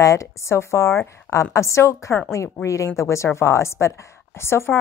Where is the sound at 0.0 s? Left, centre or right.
Left.